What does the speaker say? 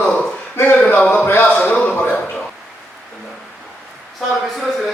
നിങ്ങൾക്കുണ്ടാവുന്ന പ്രയാസങ്ങളൊന്ന് പറയാൻ പറ്റുമോ സാർ? ബിസിനസ്സിലെ.